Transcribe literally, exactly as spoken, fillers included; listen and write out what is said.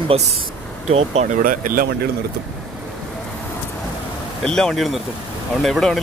Bus സ്റ്റോപ്പാണ് ഇവിടെ. എല്ലാ വണ്ടികളും നിർത്തും, എല്ലാ വണ്ടികളും നിർത്തും. അതുകൊണ്ട് എവിടെ വേണമെങ്കിലും.